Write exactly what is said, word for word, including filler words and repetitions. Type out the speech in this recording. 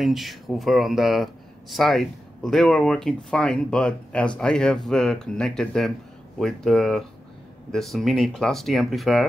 Inch woofer on the side. Well, they were working fine, but as I have uh, connected them with uh, this mini Class D amplifier.